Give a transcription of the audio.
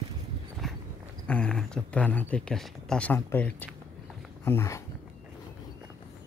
Nah, coba nanti guys kita sampai di sana.